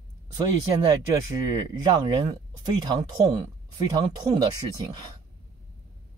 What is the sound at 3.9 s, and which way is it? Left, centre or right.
Speech, centre.